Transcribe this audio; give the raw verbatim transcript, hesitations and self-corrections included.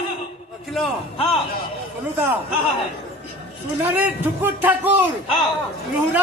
ରଖିଲ। ହଁ। ଶୁଣୁତା। ହଁ ହଁ। ସୁନାରୀ ଠୁକୁର ଠାକୁର। ହଁ। ଲୁହୁରା।